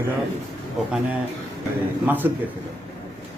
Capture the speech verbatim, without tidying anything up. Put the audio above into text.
ওখানে ওই মাসুদ গেছিল।